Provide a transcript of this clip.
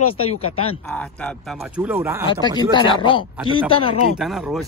Hasta Yucatán. Hasta Tamachula, Urán. Hasta Quintana Roo. Quintana Roo. Quintana Roo.